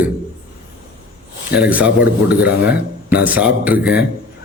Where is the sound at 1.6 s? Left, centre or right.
Centre.